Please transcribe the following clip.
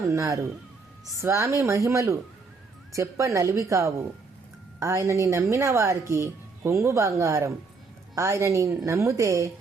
ఉన్నారు. స్వామి మహిమలు చెప్పనలివి కావు. ఆయనని నమ్మిన వారికి కొంగు బంగారం. ఆయనని నమ్మితే.